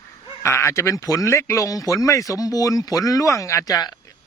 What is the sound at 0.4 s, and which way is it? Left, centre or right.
A man's voice, left.